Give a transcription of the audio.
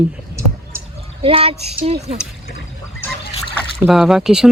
রাজসিংহ। বাবা কি সুন্দর।